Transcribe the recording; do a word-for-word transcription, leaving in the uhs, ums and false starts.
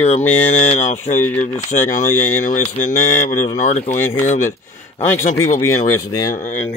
Here a minute. I'll show you here just a second. I know you ain't interested in that, but there's an article in here that I think some people will be interested in. And